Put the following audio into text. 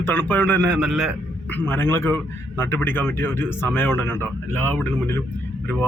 തണുപ്പായതുകൊണ്ട് തന്നെ നല്ല മരങ്ങളൊക്കെ നട്ടുപിടിക്കാൻ പറ്റിയ ഒരു സമയം കൊണ്ട് തന്നെ കേട്ടോ. എല്ലാ വീടിന് മുന്നിലും ഒരുപാട്.